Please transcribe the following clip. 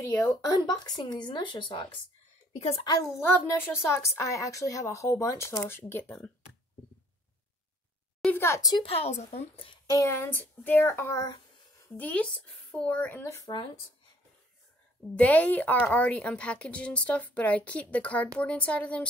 Video unboxing these No-Show socks because I love No-Show socks. I actually have a whole bunch, so I should get them. We've got two piles of them, and there are these four in the front. They are already unpackaged and stuff, but I keep the cardboard inside of them.